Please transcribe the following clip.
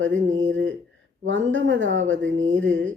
நீரு, வந்தமதாவது நீரு.